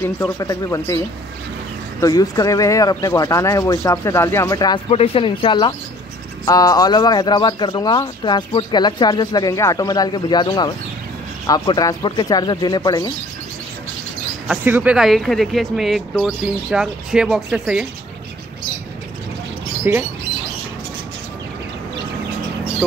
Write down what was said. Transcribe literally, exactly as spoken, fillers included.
तीन सौ रुपये तक भी बनते ही है। तो यूज़ करे हुए हैं और अपने को हटाना है, वो हिसाब से डाल दिया। हमें ट्रांसपोर्टेशन इंशाल्लाह ऑल ओवर हैदराबाद कर दूंगा। ट्रांसपोर्ट के अलग चार्जेस लगेंगे, ऑटो में डाल के भिजा दूंगा मैं आपको, ट्रांसपोर्ट के चार्जेस देने पड़ेंगे। अस्सी रुपये का एक है, देखिए इसमें एक दो तीन चार छः बॉक्सेस सही है, ठीक है। तो।